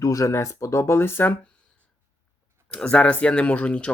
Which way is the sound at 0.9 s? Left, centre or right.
Left.